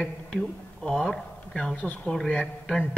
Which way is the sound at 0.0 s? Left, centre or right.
Centre.